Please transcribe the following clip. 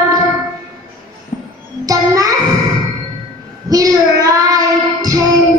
The mass will write.